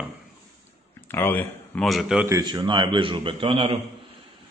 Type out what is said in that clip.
Ali možete otići u najbližu betonaru.